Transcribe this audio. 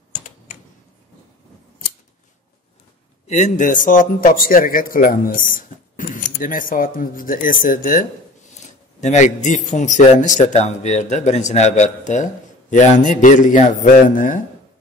Endi soatni topishga harakat qilamiz. Demak, soatimiz bizda S edi. Demak, diff funksiyani ishlatamiz bu yerda birinchi navbatda. Ya'ni berilgan v ni.